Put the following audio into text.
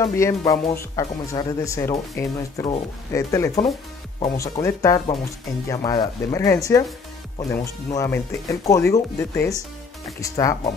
También vamos a comenzar desde cero en nuestro teléfono. Vamos a conectar, vamos en llamada de emergencia, ponemos nuevamente el código de test. Aquí está, vamos.